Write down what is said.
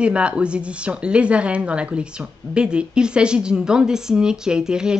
Emma aux éditions Les Arènes dans la collection BD. Il s'agit d'une bande dessinée qui a été réalisée